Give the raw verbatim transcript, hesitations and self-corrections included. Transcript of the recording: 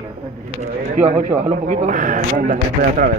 Sí, bajo ocho, bájalo un poquito. Estoy otra vez.